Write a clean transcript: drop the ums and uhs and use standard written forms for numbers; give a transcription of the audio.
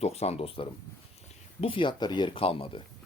90 dostlarım. Bu fiyatları yer kalmadı.